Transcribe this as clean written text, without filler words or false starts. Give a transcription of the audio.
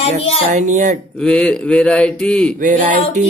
Variety. Variety.